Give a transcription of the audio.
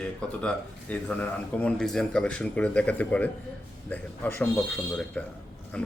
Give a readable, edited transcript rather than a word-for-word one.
কতটা এই ধরনের uncommon design collection করে দেখাতে পারে। দেখেন অসম্ভব সুন্দর একটা।